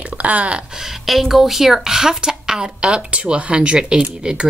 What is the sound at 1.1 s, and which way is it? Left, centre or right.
A woman's voice, centre.